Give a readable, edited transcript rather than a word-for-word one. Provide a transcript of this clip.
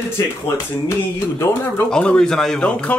Take Quentin, me and you. Don't ever. Don't. Only reason I even don't come.